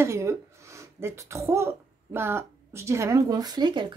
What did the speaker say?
Sérieux, d'être trop, ben, je dirais même gonflé quelque